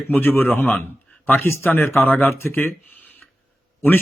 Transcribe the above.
মুজিবুর রহমান পাকিস্তানের কারাগার থেকে।